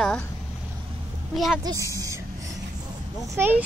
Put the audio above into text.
We have this face.